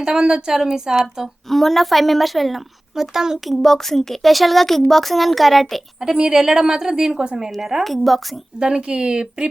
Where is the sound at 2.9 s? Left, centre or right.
Centre.